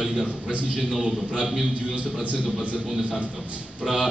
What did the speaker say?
Олигархов, про снижение налогов, про отмену 90% подзаконных актов, про